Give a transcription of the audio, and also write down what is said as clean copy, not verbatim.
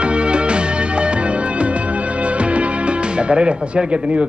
La carrera espacial que ha tenido